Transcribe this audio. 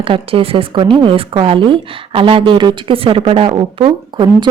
Cut చేసేసుకొని వేసుకోవాలి. అలాగే రుచికి సరిపడా ఉప్పు, కొంచెం.